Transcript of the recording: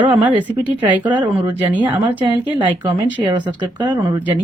আমার রেসিপিটি ট্রাই করার অনুরোধ জানিয়ে আমার চ্যানেলকে like, comment, share ও সাবস্ক্রাইব করার অনুরোধ জানিয়ে।